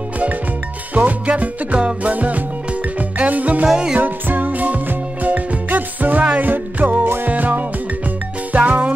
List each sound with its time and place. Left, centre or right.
0.9 s music: right
3.6 s music: centre
4.0 s music: right